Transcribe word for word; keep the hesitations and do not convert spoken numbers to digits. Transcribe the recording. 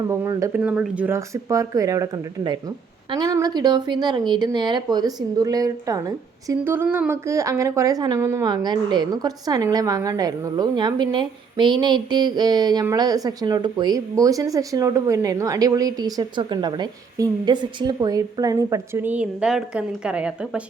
സംഭവങ്ങളുണ്ട്. പിന്നെ നമ്മൾ ജുറാസിക് പാർക്ക് വരെ അവിടെ കണ്ടിട്ടുണ്ടായിരുന്നു. അങ്ങനെ നമ്മൾ കിഡോഫിൽ നിന്ന് ഇറങ്ങിയിട്ട് നേരെ പോയത് സിന്ദൂറിലോട്ടാണ്. സിന്ദൂറിൽ നിന്ന് നമുക്ക് അങ്ങനെ കുറേ സാധനങ്ങളൊന്നും വാങ്ങാനില്ലായിരുന്നു, കുറച്ച് സാധനങ്ങളെ വാങ്ങാണ്ടായിരുന്നുള്ളൂ. ഞാൻ പിന്നെ മെയിനായിട്ട് നമ്മളെ സെക്ഷനിലോട്ട് പോയി, ബോയ്സിന്റെ സെക്ഷനിലോട്ട് പോയിട്ടുണ്ടായിരുന്നു. അടിപൊളി ടീഷർട്ട്സൊക്കെ ഉണ്ട് അവിടെ. പിന്നെ എന്റെ സെക്ഷനിൽ പോയപ്പോഴാണ് പഠിച്ചോനെ എന്താ എടുക്കാന്ന് എനിക്കറിയാത്തത്. പക്ഷേ.